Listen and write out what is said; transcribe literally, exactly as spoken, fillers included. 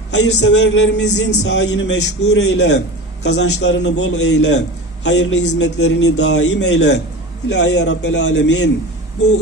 Hayırseverlerimizin sayini meşgul eyle, kazançlarını bol eyle, hayırlı hizmetlerini daim eyle. İlahi ya Rabbel Alemin, bu